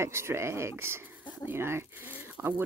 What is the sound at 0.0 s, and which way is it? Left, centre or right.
Speech, right.